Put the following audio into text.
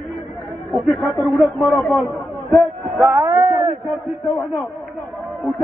وفي خاطر ولاد مارافال ساك وتاع les quartiers تاعنا.